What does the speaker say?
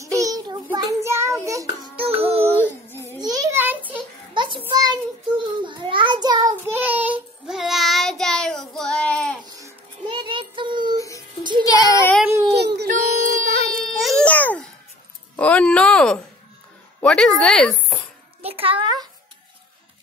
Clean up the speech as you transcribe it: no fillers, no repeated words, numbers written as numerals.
Hero बन जाओगे तुम, जीवन से बचपन तुम भला जाओगे, भला जाओगे मेरे तुम। Oh no! What is this? दिखावा।